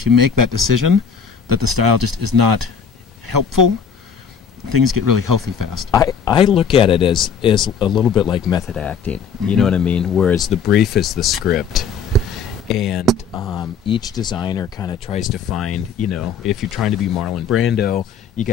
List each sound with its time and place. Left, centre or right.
0.0 s speech: right
5.9 s speech: centre
8.0 s speech: centre
8.3 s speech: centre
15.2 s speech: centre
15.6 s speech: left
16.2 s speech: centre
17.7 s speech: centre